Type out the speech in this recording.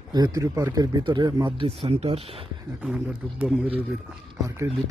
রেতিরো পার্কের ভিতরে Madrid centre. এখন আমরা ঢুকবো ময়ূরের পার্কের ভিতরে।